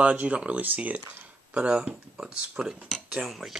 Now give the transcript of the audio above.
You don't really see it, but let's put it down like